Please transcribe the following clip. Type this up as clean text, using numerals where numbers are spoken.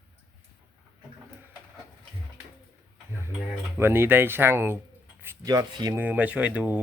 วันนี้ได้ช่าง ยอดฝีมือมาช่วยดู